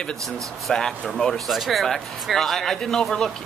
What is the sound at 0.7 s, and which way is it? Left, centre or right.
Speech, centre.